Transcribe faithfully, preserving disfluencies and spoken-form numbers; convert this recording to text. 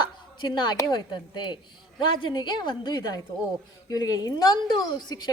ಚಿನ್ನ ಆಗಿ ಹೋಯ್ತಂತೆ. ರಾಜನಿಗೆ ಒಂದು ಇದಾಯಿತು, ಓ, ಇವನಿಗೆ ಇನ್ನೊಂದು ಶಿಕ್ಷೆ.